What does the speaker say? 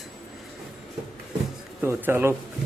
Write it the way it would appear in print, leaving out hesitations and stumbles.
તો ચાલો.